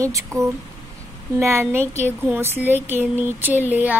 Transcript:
को मैने के घोंसले के नीचे ले।